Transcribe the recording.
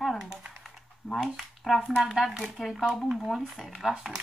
Caramba. Mas pra finalidade dele, que é limpar o bumbum, ele serve bastante.